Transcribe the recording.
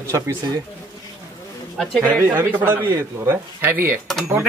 अच्छा पीस है ये, अच्छे हैवी कपड़ा भी है, लग रहा है हैवी है, इंपोर्टेड।